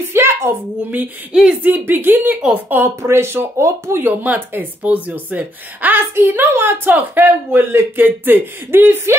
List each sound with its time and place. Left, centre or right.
0.1 s a sound: right
1.3 s speech: centre
1.6 s speech: right
3.0 s speech: right
4.0 s speech: right